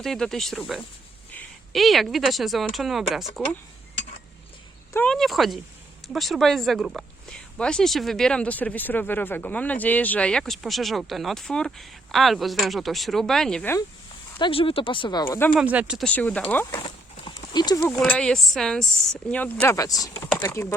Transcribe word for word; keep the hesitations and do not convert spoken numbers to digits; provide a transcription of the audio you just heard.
Tutaj do tej śruby. I jak widać na załączonym obrazku, to nie wchodzi, bo śruba jest za gruba. Właśnie się wybieram do serwisu rowerowego. Mam nadzieję, że jakoś poszerzą ten otwór albo zwężą tą śrubę, nie wiem, tak żeby to pasowało. Dam Wam znać, czy to się udało i czy w ogóle jest sens nie oddawać takich.